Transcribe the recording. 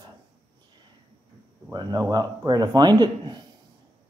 You want to know where to find it?